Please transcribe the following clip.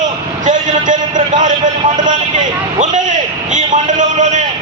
చేసిన చరిత్ర కారేపల్లి మండలానికి ఉన్నది. ఈ మండలంలోనే.